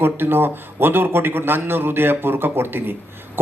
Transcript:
ಕೊಡ್ತೀನೋ, 1.5 ಕೋಟಿ ಕೊಟ್ಟು ನನ್ನ ಹೃದಯಪೂರ್ವಕ ಕೊಡ್ತೀನಿ.